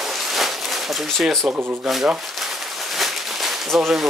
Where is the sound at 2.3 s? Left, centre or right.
Centre.